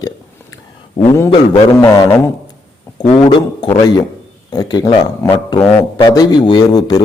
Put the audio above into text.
உங்கள் வருமானம் கூடும் குறையும். ஓகேங்களா? மற்றும் பதவி உயர்வு.